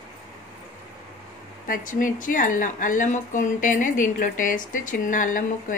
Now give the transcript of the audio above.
పచ్చిమిర్చి, అల్లం ముక్క ఉంటేనే దీంట్లో టేస్ట్. చిన్న అల్లం ముక్క.